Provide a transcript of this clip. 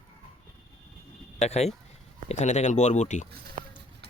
দেখাই, এখানে দেখেন বরবটি।